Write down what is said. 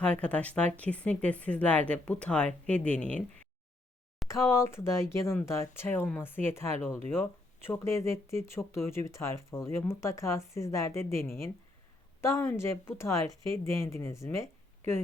Arkadaşlar, kesinlikle sizler de bu tarifi deneyin. Kahvaltıda yanında çay olması yeterli oluyor. Çok lezzetli, çok doyurucu bir tarif oluyor. Mutlaka sizler de deneyin. Daha önce bu tarifi denediniz mi?